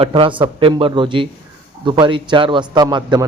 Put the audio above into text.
18 September रोजी दुपारी 4 वाजता माध्यमांना.